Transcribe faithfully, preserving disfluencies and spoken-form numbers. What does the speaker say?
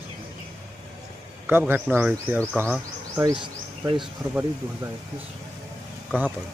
कब घटना हुई थी और कहाँ? तेईस तेईस फरवरी दो हज़ार इक्कीस। कहाँ पर?